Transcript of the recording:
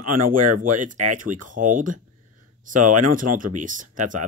Unaware of what it's actually called. So I know it's an Ultra Beast. That's